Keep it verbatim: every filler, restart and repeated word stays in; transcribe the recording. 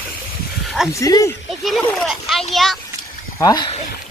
Sini. Aya. Ha?